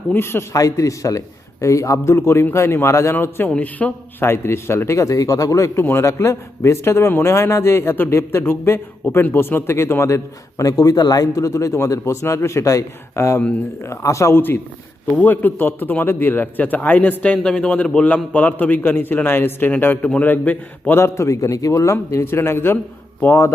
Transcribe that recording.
1937 সালে। এই আব্দুল করিম খাঁ ইনি মারা যান হচ্ছে 1937 সালে, ঠিক আছে। এই কথাগুলো একটু মনে রাখলে বেস্ট হয়। তবে মনে হয় না যে এত ডেপথে ঢুকবে, ওপেন প্রশ্ন থেকেই তোমাদের মানে কবিতার লাইন তুলে তুলেই তোমাদের প্রশ্ন আসবে, সেটাই আসা উচিত। তবুও একটু তথ্য তোমাদের দিয়ে রাখছি। আচ্ছা, আইনস্টাইন তো আমি তোমাদের বললাম পদার্থবিজ্ঞানী ছিলেন আইনস্টাইন, এটাও একটু মনে রাখবে। পদার্থবিজ্ঞানী কি বললাম, তিনি ছিলেন একজন